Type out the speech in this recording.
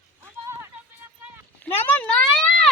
મહેમાન ના આયા.